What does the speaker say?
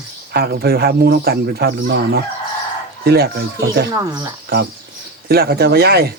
พากันไปพาหมู่น้ำกันเป็นพารุ่นน้องเนาะ ที่แรกก็เข้าใจ พี่กับน้องนั่นล่ะ ครับ ที่แรกเข้าใจว่ายาย